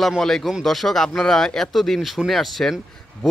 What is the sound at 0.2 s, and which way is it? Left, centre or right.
A man's voice, centre.